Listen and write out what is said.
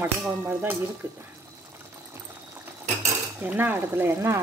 Mutton குழம்பு மாதிரி தான் இருக்குது. என்ன இடத்துல என்ன.